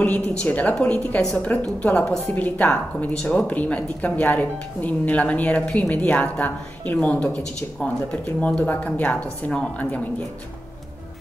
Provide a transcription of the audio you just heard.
Politici e della politica e soprattutto la possibilità, come dicevo prima, di cambiare nella maniera più immediata il mondo che ci circonda, perché il mondo va cambiato, se no andiamo indietro.